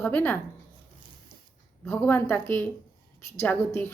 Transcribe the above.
হবে না? ভগবান তাকে জাগতিক।